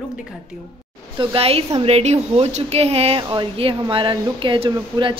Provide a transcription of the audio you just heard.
Look दिखाती हूँ। तो गाइस हम रेडी हो चुके हैं और ये हमारा लुक है जो मैं पूरा।